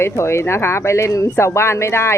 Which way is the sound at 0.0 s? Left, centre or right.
Left.